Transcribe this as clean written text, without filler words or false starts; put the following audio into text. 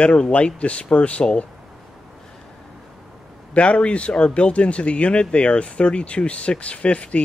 Better light dispersal. Batteries are built into the unit. They are 32650.